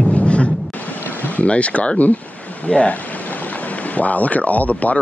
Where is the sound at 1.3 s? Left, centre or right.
Left.